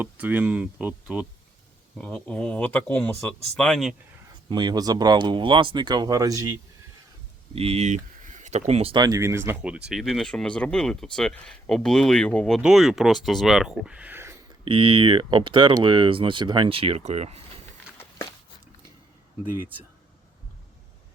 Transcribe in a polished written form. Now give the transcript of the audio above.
От він от в такому стані. Ми його забрали у власника в гаражі. І в такому стані він і знаходиться. Єдине, що ми зробили, то це облили його водою просто зверху і обтерли, значить, ганчіркою. Дивіться.